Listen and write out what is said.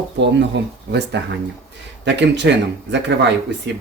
Повного вистигання. Таким чином закриваю усі.